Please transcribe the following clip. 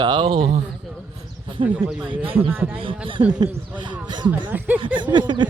เอา คันนี้ก็พออยู่เลย คันครึ่งหนึ่งพออยู่